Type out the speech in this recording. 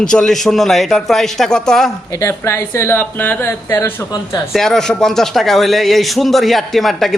3909। এটার প্রাইসটা কত? এটার প্রাইস হলো আপনার 1350। 1350 টাকা হইলে এই সুন্দর হেয়ার ট্রিমারটা।